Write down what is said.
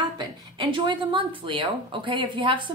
Happen. Enjoy the month, Leo, okay? If you have some